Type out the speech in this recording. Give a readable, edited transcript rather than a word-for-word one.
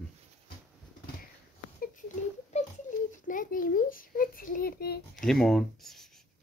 Patileri, patileri neredeymiş patileri? Limon.